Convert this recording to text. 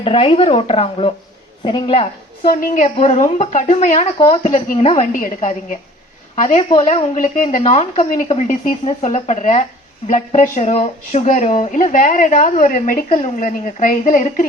Driver ஓட்டுறாங்களோ, சரிங்களா? So நீங்க ஒரு ரொம்ப கடுமையான கோவத்துல இருக்கீங்கன்னா வண்டி எடுக்காதீங்க. அதே போல உங்களுக்கு இந்த நான் கம்யூனிகபிள் டிசீஸ்னு சொல்லப்படுற பிளட் பிரஷரோ சுகரோ இல்ல வேற ஏதாவது ஒரு மெடிக்கல் உங்களை நீங்க இதுல இருக்கிறீங்க.